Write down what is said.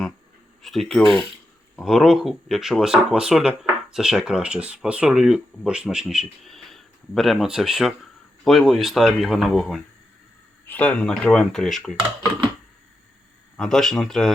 Стільки гороху, якщо у вас є квасоля, це ще краще. З квасолею борщ смачніший. Беремо це все пойло і ставимо його на вогонь. Ставимо, накриваємо кришкою. А далі нам треба.